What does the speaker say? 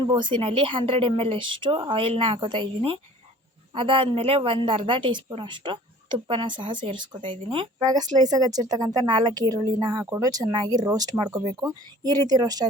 ಬೋಸಿನಲ್ಲಿ 100 ml ಅಷ್ಟು ಆಯಿಲ್ನ ಹಾಕೋತಾ ಇದ್ದೀನಿ. ಅದಾದಮೇಲೆ ಒಂದು ಅರ್ಧ ಟೀ ಸ್ಪೂನಷ್ಟು ತುಪ್ಪನ ಸಹ ಸೇರಿಸ್ಕೊತಾ ಇದ್ದೀನಿ. ಇವಾಗ ಸ್ಲೈಸಾಗಿ ಹಚ್ಚಿರ್ತಕ್ಕಂಥ 4 ಈರುಳ್ಳಿನ ಹಾಕ್ಕೊಂಡು ಚೆನ್ನಾಗಿ ರೋಸ್ಟ್ ಮಾಡ್ಕೋಬೇಕು. ಈ ರೀತಿ ರೋಸ್ಟ್.